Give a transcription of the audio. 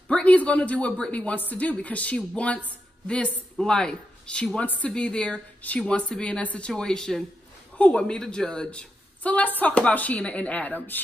Brittany's going to do what Brittany wants to do because she wants this life. She wants to be there. She wants to be in that situation. Who are me to judge? So let's talk about Scheana and Adam.